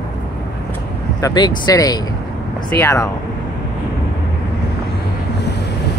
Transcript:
The big city, Seattle.